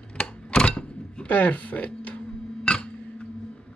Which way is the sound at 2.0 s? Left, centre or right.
Left.